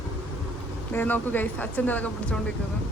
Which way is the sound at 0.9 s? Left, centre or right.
Centre.